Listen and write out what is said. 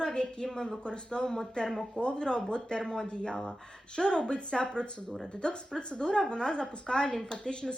В якій ми використовуємо термоковдру або термоодіяло. Що робить ця процедура? Детокс-процедура, вона запускає лімфатичну